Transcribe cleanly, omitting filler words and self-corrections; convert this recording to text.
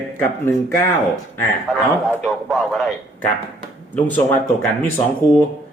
กับ19 มัน เอา หลายตัวก็บ่เอาก็ได้ ครับลุงทรงว่าตัวกันมีสองคู่